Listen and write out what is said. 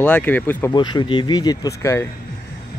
Лайками, пусть побольше людей видеть, пускай.